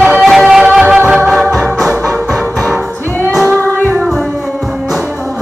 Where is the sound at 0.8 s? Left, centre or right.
Right.